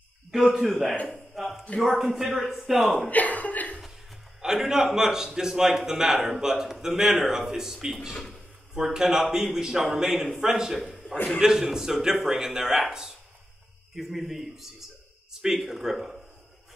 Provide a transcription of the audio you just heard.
Go to then. Your considerate stone. I do not much dislike the matter, but the manner of his speech. For it cannot be we shall remain in friendship, our conditions so differing in their acts. Give me leave, Caesar. Speak, Agrippa.